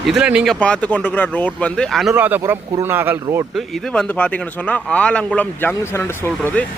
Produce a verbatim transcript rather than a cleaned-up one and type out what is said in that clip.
இதில் நீங்கள் பார்த்து கொண்டிருக்கிற ரோட் வந்து அனுராதபுரம் குருநாகல் ரோட்டு. இது வந்து பார்த்தீங்கன்னு சொன்னால் ஆலங்குளம் ஜங்ஷன் சொல்கிறது.